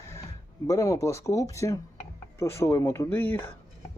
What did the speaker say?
Беремо пласкогубці, просовуємо туди їх.